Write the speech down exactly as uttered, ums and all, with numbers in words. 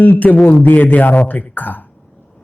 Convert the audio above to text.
কেবল দিয়ে দেওয়ার অপেক্ষা।